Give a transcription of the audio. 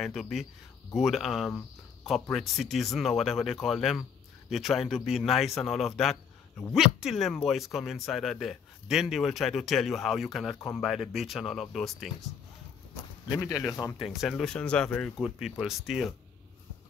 To be good corporate citizen or whatever they call them. They're trying to be nice and all of that. Wait till them boys come inside of there. Then they will try to tell you how you cannot come by the beach and all of those things. Let me tell you something. St. Lucians are very good people still.